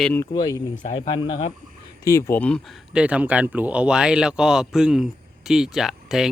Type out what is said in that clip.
เป็นกล้วยอีกหนึ่งสายพันธุ์นะครับ ที่ผมได้ทำการปลูกเอาไว้แล้วก็เพิ่งที่จะแทง